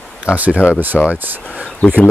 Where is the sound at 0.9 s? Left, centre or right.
Centre.